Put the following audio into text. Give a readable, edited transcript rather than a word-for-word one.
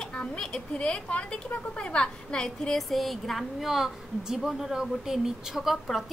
ଆମେ ଏଥିରେ କ'ଣ ଦେଖିବାକୁ ପାଇବା ନା ଏଥିରେ ସେଇ ଗ୍ରାମ୍ୟ ଜୀବନର ଗୋଟିଏ ନିଛକ ପ୍ରତି।